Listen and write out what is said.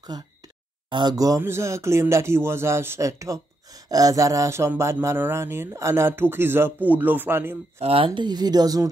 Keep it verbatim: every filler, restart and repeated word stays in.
Cat. Uh, Gums uh, claimed that he was a uh, set up, uh, that uh, some bad man ran in and uh, took his uh, poodle from him. And if he doesn't